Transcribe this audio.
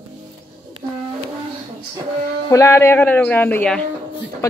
Hula na ya ka na nung nanu ya.